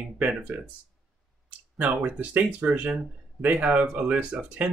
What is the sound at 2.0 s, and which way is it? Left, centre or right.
Speech, right.